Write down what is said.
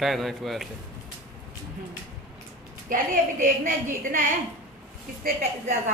है ना इस वजह से। क्या लिए अभी देखना है, जीतना है किससे ज्यादा।